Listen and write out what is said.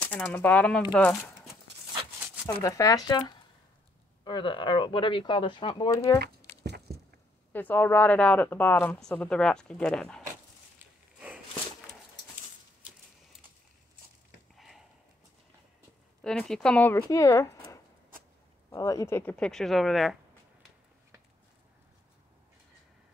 And on the bottom of the fascia, or whatever you call this front board here, it's all rotted out at the bottom so that the rats could get in. Then if you come over here, I'll let you take your pictures over there.